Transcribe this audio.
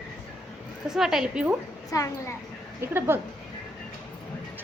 कसं वाटायला पिहू? चांगला. इकडं बघ.